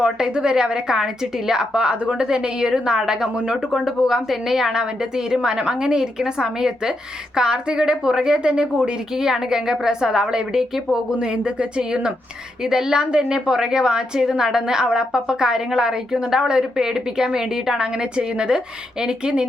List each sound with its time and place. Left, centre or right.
0.0 s a woman's voice: right
3.8 s a woman's voice: centre; by 19.5 s right